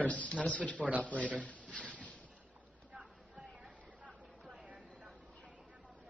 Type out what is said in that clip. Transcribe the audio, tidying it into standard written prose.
Nurse, not a switchboard operator.